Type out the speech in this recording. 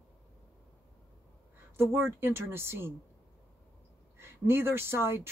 The word internecine. Neither side.